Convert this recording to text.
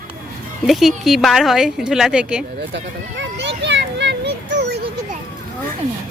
দেখি কি বার হয় ঝোলা থেকে। দেখি।